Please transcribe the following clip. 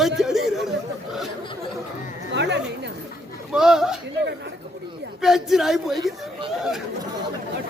தேடுகிறேன். வாடா நைனா. அம்மா. என்னடா நடக்க முடியலையா? பேச்சு நாய் போய்க்குது.